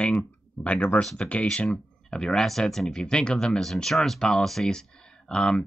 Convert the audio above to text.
By diversification of your assets. And if you think of them as insurance policies,